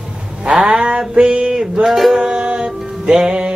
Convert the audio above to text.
Happy birthday.